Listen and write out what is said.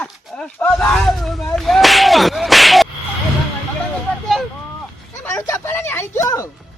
ઓ ભાઈ, ઓ ભાઈ. એ મારું ચપ્પલ ને આવી ગયો.